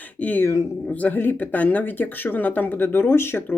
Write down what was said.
І взагалі питань, навіть якщо вона там буде дорожча.